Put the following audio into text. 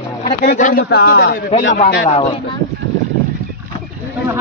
ଆରେ କେନ୍ କରମୁ ତା? କେନ୍ ବାହାରଲା?